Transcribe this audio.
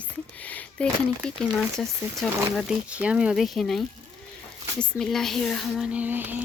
তো এখানে কি কি মাছ আছে চলো আমরা দেখি, আমিও দেখি নাই। বিসমিল্লাহির রহমানির রহিম।